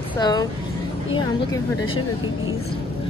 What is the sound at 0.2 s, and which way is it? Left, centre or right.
Speech, centre.